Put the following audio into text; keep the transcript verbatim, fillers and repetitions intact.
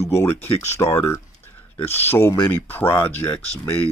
You go to Kickstarter, there's so many projects made.